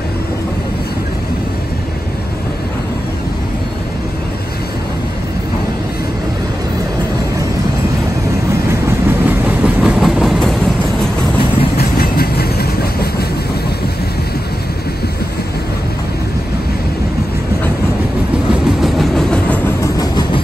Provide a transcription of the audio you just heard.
(no speech)